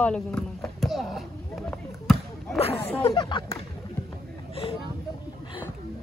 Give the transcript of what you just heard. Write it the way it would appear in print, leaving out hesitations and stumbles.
Tagalog naman.